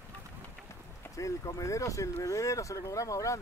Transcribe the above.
Sí, el comedero, el bebedero se lo cobramos a Brandon.